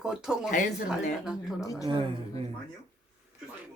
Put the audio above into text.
고통 없이 자연스럽네. 살다가 돌아가셨. 예, 예.